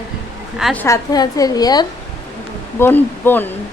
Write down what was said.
আর সাথে আছে রিয়ার বোন। বোন।